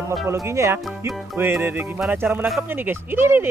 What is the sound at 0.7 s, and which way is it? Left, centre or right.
Speech, right.